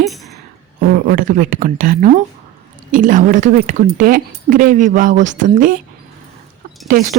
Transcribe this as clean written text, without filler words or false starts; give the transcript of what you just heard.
ఉడకబెట్టుకుంటాను. ఇలా ఉడకబెట్టుకుంటే గ్రేవీ బాగా వస్తుంది, టేస్ట్.